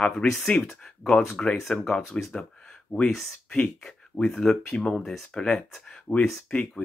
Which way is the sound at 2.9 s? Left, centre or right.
Left.